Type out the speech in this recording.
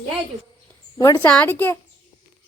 ഇങ്ങോട്ട് ചാടിക്കേ.